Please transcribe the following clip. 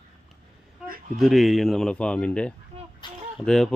ഇതൊരു ഏരിയയാണ് നമ്മളെ ഫാമിന്റെ. അതേപോലെ.